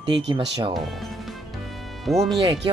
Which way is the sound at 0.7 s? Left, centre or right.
Centre.